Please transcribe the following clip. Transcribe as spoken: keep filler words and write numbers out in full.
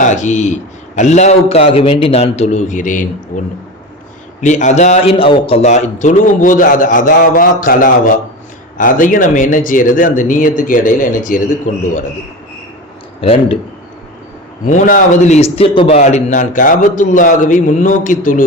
ஆகி அல்லாவுக்காக வேண்டி நான் தொழுகிறேன். ஒன்று. லி அதாஇன் அவ் கலா இன், தொழுவும் போது அது அதாவா கலாவா, அதையும் நம்ம என்ன செய்யறது, அந்த நீயத்துக்கு இடையில என்ன செய்யறது, கொண்டு வர்றது. ரெண்டு. மூணாவது லி இஸ்திக்பாலின், நான் காபத்துல்லாகவை முன்னோக்கி தொழு.